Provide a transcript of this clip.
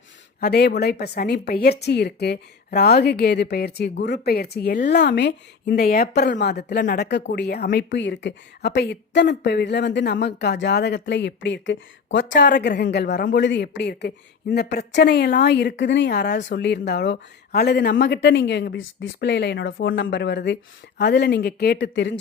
அதே போல் இப்போ சனி பெயர்ச்சி இருக்குது, ராகு கேது பெயர்ச்சி, குரு பெயர்ச்சி எல்லாமே இந்த ஏப்ரல் மாதத்தில் நடக்கக்கூடிய அமைப்பு இருக்குது. அப்போ இத்தனை இதில் வந்து நம்ம ஜாதகத்தில் எப்படி இருக்குது, கோச்சார கிரகங்கள் வரும்பொழுது எப்படி இருக்குது, இந்த பிரச்சனையெல்லாம் இருக்குதுன்னு யாராவது சொல்லியிருந்தாலோ அல்லது நம்மக்கிட்ட நீங்கள் எங்கள் டிஸ்பிளேயில் என்னோடய ஃபோன் நம்பர் வருது, அதில் நீங்கள் கேட்டு தெரிஞ்சு.